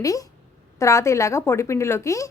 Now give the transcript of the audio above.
తర్వాత ఇలాగ పొడిపిండిలోకి.